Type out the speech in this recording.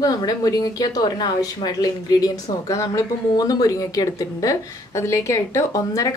നമ്മുടെ മുരിങ്ങയ്ക്ക തോരൻ ആവശ്യമായിട്ടുള്ള ഇൻഗ്രീഡിയൻസ് നോക്കാം. നമ്മളിപ്പോൾ 3 മുരിങ്ങയ്ക്ക എടുത്തിട്ടുണ്ട്. അതിലേക്കായിട്ട് 1.5